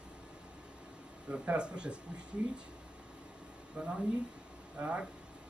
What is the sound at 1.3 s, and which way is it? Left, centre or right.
Speech, right.